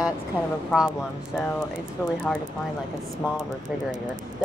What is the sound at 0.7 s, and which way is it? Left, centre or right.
Speech, centre.